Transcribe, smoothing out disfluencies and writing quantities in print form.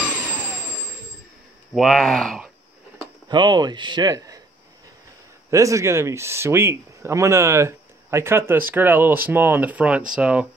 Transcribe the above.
Wow. Holy shit. This is gonna be sweet. I cut the skirt out a little small in the front, so.